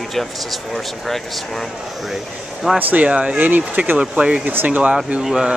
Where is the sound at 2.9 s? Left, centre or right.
Right.